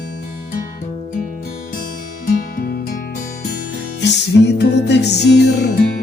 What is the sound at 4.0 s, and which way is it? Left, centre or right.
Music, left.